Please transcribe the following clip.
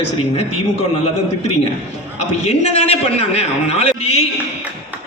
பேசுறீங்க, திமுக நல்லா தான் திட்டுறீங்க. அப்ப என்னதானே பண்ணாங்க அவங்க? நாளை.